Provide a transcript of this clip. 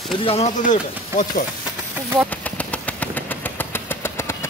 এদিকে আমার হাতে দে, ওটা পজ কর।